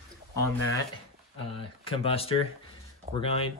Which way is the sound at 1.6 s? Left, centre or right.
Centre.